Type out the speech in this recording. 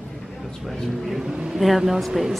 They have no space.